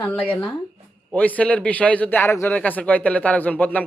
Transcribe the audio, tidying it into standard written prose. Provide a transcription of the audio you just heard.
লাগে না। ওই ছেলের বিষয়ে যদি আরেকজনের কাছে কয় তাহলে তার একজন বদনাম।